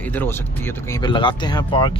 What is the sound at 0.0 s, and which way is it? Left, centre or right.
Speech, centre.